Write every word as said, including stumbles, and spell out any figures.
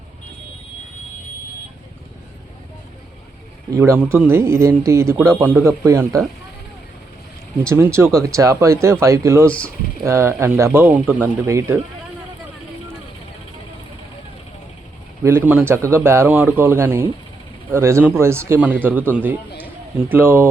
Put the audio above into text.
ఈవిడ అమ్ముతుంది. ఇదేంటి, ఇది కూడా పండుగప్పి అంట. ఇంచుమించు ఒక చేప అయితే five kilos and above ఉంటుందండి వెయిట్. వీళ్ళకి మనం చక్కగా బేరం ఆడుకోవాలి కానీ రీజనబుల్ ప్రైస్కి మనకి దొరుకుతుంది. ఇంట్లో.